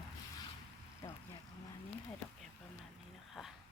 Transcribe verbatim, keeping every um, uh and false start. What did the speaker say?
ดอกใหญ่ประมาณนี้ค่ะ ดอกใหญ่ประมาณนี้นะคะ